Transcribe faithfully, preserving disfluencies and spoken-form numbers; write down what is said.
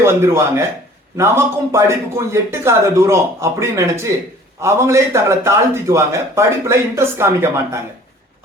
வந்துருவாங்க. நமக்கும் படிப்புக்கும் எட்டுக்காத தூரம் அப்படின்னு நினைச்சு அவங்களே தங்களை தாழ்த்திக்குவாங்க. படிப்புல இன்ட்ரெஸ்ட் காமிக்க மாட்டாங்க.